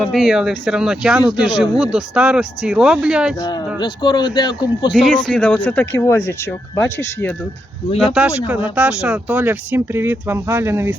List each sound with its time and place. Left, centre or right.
0.0 s speech: centre
3.8 s speech: centre
4.9 s speech: centre
8.4 s speech: centre